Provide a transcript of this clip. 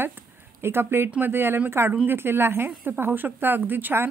एका प्लेटमध्ये याला मी काढून घेतलेलं आहे. तर पाहू शकता अगदी छान.